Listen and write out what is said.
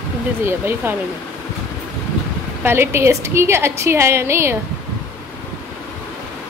Busy है भाई खाने में। पहले टेस्ट की क्या अच्छी है या नहीं है।